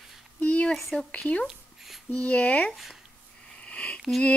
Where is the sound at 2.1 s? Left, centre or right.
Left.